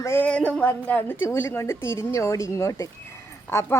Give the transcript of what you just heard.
എന്നും പറഞ്ഞിട്ടാണ് ചൂലും കൊണ്ട് തിരിഞ്ഞോടി ഇങ്ങോട്ട്. അപ്പോൾ.